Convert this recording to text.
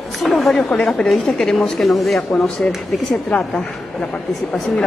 Somos varios colegas periodistas, queremos que nos dé a conocer de qué se trata la participación y la